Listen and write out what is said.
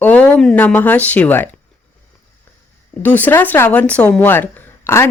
ओम नमः शिवाय. दुसरा श्रावण सोमवार.